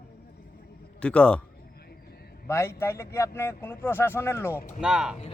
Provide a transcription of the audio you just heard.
তুই ক। ভাই, তাইলে কি আপনি কোনো প্রশাসনের লোক? না।